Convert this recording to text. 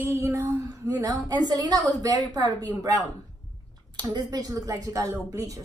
You know. And Selena was very proud of being brown. And this bitch looked like she got a little bleach or